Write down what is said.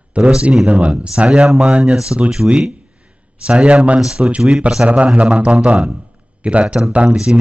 Terus ini teman, saya menyetujui persyaratan halaman tonton. Kita centang di sini.